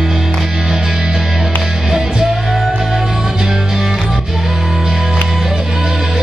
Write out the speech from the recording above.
And all you